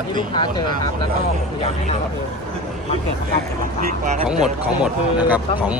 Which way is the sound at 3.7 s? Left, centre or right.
Right.